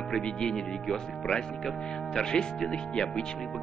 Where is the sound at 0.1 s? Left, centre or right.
Centre.